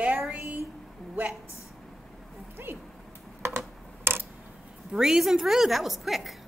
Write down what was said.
Very wet. Okay. Breezing through, that was quick.